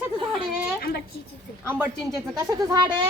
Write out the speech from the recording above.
कशाचं झाड आहे? आंबट चिंचेचं. कशाचं झाड आहे?